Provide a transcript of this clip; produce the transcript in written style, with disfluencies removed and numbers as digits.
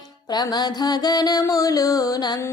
ప్రమథగణములు.